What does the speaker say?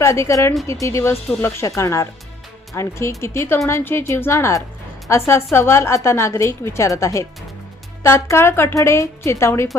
प्राधिकरण किती दिवस दुर्लक्ष करणार? आणखी किती तरुणांचे जीव जाणार, असा सवाल आता नागरिक विचारत आहेत. तात्काळ कठडे, चेतावणी.